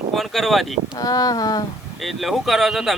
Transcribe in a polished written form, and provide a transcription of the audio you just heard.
Phone કરવા દે. હા હા. એટલે શું કરો છો તમે?